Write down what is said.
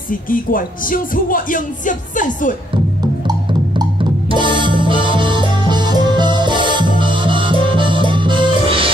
是奇怪，先出我迎接再说。